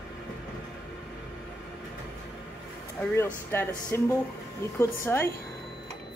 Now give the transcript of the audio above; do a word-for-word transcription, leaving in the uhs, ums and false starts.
A real status symbol, you could say.